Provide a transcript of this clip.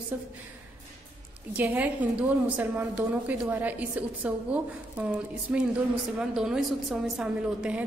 यह हिंदू और मुसलमान दोनों के द्वारा इस उत्सव को, इसमें हिंदू और मुसलमान दोनों इस उत्सव में शामिल होते हैं।